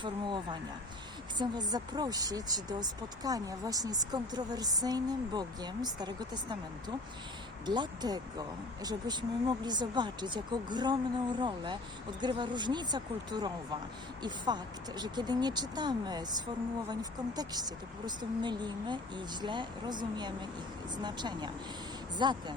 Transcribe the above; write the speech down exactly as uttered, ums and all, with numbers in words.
Sformułowania. Chcę Was zaprosić do spotkania właśnie z kontrowersyjnym Bogiem Starego Testamentu, dlatego, żebyśmy mogli zobaczyć, jak ogromną rolę odgrywa różnica kulturowa i fakt, że kiedy nie czytamy sformułowań w kontekście, to po prostu mylimy i źle rozumiemy ich znaczenia. Zatem